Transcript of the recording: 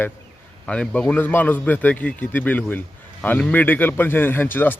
आणि बघूनच माणूस भेटतंय की किती बिल होईल. आणि मेडिकल पण ह्यांची जास्त.